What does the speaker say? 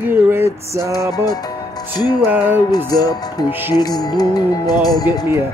Cigarettes are but 2 hours of pushing boom. Oh, get me a.